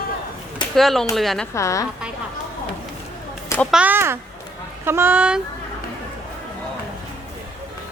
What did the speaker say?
เพื่อลงเรือนะคะ ไปค่ะ โอป้า come on.